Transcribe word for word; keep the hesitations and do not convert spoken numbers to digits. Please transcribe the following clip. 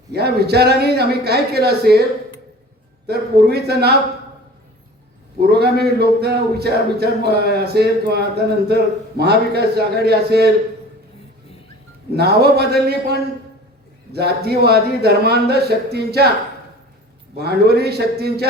या विचाराने आम्ही काय केलं असेल तर पूर्वीचं नाव पुरोगामी लोक विचार विचार असेल किंवा आता नंतर महाविकास आघाडी असेल, नावं बदलली पण जातीवादी धर्मांध शक्तींच्या, भांडवली शक्तींच्या.